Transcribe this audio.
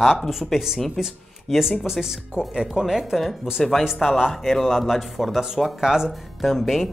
Rápido, super simples. E assim que você se conecta, né, você vai instalar ela lá do lado de fora da sua casa também.